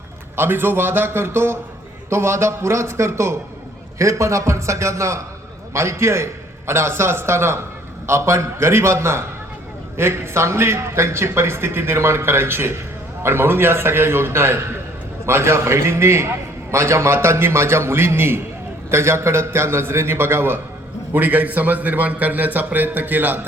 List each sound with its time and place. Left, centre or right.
0.3 s a man's voice: right